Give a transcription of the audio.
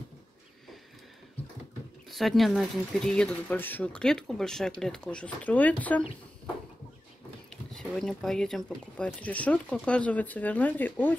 Со дня на день переедут в большую клетку. Большая клетка уже строится. Сегодня поедем покупать решетку. Оказывается, в Ирландии